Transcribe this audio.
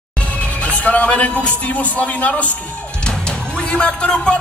Dneska nám jeden kluk z týmu slaví narozky. Uvidíme, jak to dopadne.